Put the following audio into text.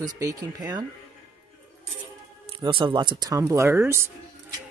Baking pan. We also have lots of tumblers.